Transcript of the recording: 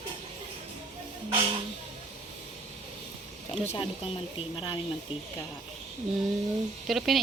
Kaya masyado kang maraming mantika. Pero.